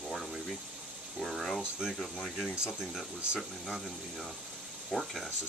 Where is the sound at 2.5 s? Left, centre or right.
Centre.